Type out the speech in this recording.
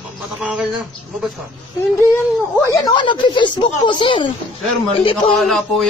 Matama ka na. Lumabas ka. Hindi yan. Oh, yan oh, nagpi-Facebook po, sir. Sir, maling Hindi po. akala po.